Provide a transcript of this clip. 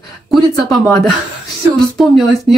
Курица помада. Все, вспомнилось мне.